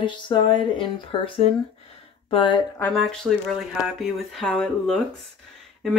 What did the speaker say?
Side in person, but I'm actually really happy with how it looks. It